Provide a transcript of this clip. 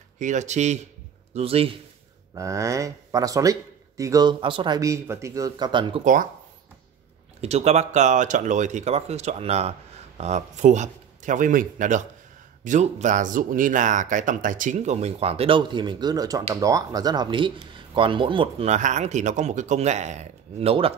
Hitachi, Juji, đấy, Panasonic, Tiger, áp suất 2B và Tiger cao tần cũng có. Thì chúc các bác chọn nồi thì các bác cứ chọn phù hợp theo với mình là được. Ví dụ như là cái tầm tài chính của mình khoảng tới đâu thì mình cứ lựa chọn tầm đó là rất là hợp lý. Còn mỗi một hãng thì nó có một cái công nghệ nấu đặc.